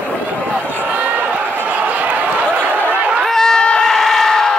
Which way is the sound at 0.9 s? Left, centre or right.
Right.